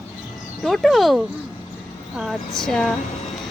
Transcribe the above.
টোটো? আচ্ছা।